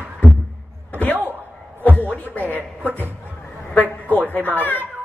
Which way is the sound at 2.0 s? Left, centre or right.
Left.